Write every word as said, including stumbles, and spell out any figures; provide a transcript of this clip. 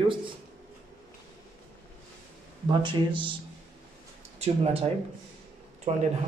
Used batteries, tubular type, two hundred.